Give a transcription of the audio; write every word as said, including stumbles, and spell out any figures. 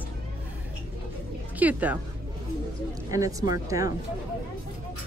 Cute though. And it's marked down.